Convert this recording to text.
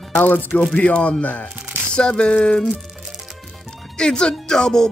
Now let's go beyond that. 7. It's a double